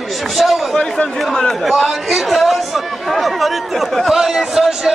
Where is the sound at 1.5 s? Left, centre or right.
Centre.